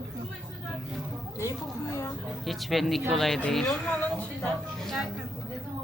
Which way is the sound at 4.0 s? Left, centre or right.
Left.